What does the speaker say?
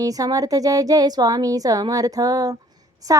Samarth Jai Jai Swami Samarth.